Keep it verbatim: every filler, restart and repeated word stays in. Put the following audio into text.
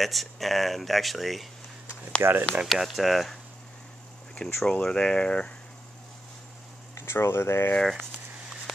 And actually, I've got it, and I've got uh, a controller there, controller there.